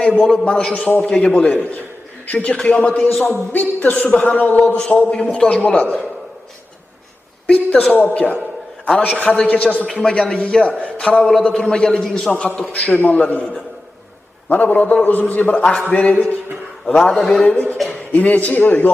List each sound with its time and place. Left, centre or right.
0.2 s a man's voice: centre
7.4 s a man's voice: left
8.9 s a man's voice: centre
12.3 s a man's voice: left
14.5 s a man's voice: left
17.0 s a man's voice: centre
17.4 s a man's voice: left